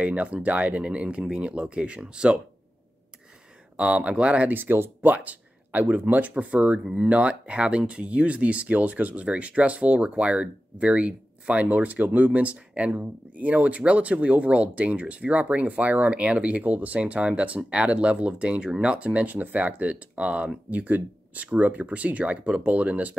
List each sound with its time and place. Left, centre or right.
0.0 s speech: right
3.7 s speech: right
4.6 s speech: right
5.0 s speech: right